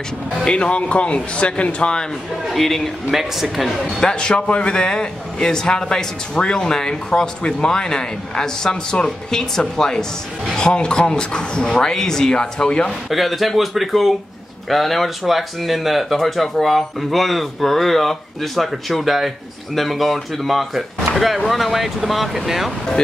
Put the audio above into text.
In Hong Kong, second time eating Mexican. That shop over there is How to Basic's real name crossed with my name as some sort of pizza place. Hong Kong's crazy, I tell ya. Okay, the temple was pretty cool. Now we're just relaxing in the hotel for a while. I'm going to this burrito, just like a chill day, and then we're going to the market. Okay, we're on our way to the market now.